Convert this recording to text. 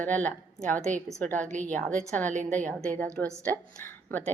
ಬರಲ್ಲ. ಯಾವುದೇ ಎಪಿಸೋಡ್ ಆಗಲಿ, ಯಾವುದೇ ಚಾನಲಿಂದ ಯಾವುದೇ ಇದಾದರೂ ಅಷ್ಟೇ. ಮತ್ತು.